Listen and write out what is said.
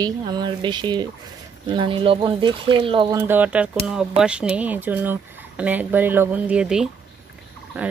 আমার বেশি মানে লবণ দেখে লবণ দেওয়াটার কোনো অভ্যাস নেই, এই জন্য আমি একবারে লবণ দিয়ে দিই। আর